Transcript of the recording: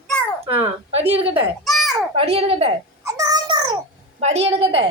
ആ, വടിയെടുക്കട്ടെ, വടിയെടുക്കട്ടെ, വടിയെടുക്കട്ടെ.